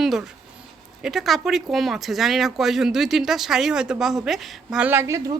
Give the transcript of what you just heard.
সুন্দর। এটা কাপড়ই কম আছে, জানি না কয়জন, 2-3টা শাড়ি হয়তো বা হবে। ভাল লাগলে দ্রুত।